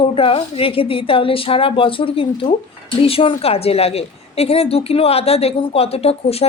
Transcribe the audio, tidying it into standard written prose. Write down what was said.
কৌটা রেখে দিই, তাহলে সারা বছর কিন্তু ভীষণ কাজে লাগে। এখানে 2 কিলো আদা দেখুন কতটা খোসা।